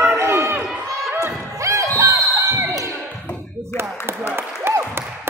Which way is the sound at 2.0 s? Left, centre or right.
Right.